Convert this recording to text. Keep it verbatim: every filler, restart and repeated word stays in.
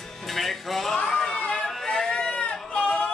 You may call.